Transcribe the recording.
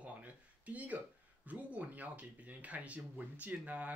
话呢，第一个，如果你要给别人看一些文件啊。